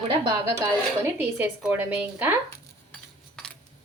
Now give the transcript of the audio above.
కూడా బాగా కాల్చుకొని తీసేసుకోవడమే ఇంకా.